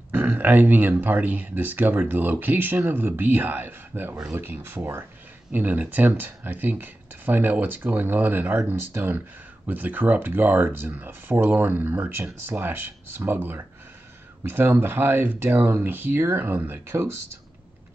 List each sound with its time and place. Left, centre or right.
0.1 s speech: right
5.5 s speech: right
9.7 s speech: right